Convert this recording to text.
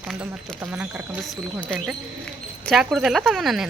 ಮತ್ತು ತಮ್ಮನ ಕರ್ಕೊಂಡು ಸ್ಕೂಲ್ಗೆ ಹೊಂಟೇನಿ ರೀ. ಚಾ ಕುಡ್ದೆಲ್ಲ ತಮ್ಮನ.